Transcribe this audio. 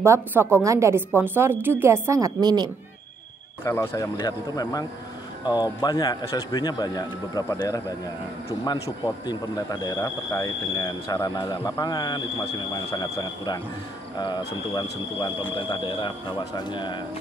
Sebab sokongan dari sponsor juga sangat minim. Kalau saya melihat itu memang banyak, SSB-nya banyak, di beberapa daerah banyak. Cuman supporting pemerintah daerah terkait dengan sarana lapangan itu masih memang sangat-sangat kurang. Sentuhan-sentuhan pemerintah daerah bahwasanya.